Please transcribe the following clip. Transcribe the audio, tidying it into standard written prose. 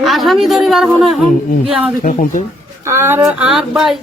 আসামি ধরিবার হনো এহন গিয়া আমাদের। আর ভাই।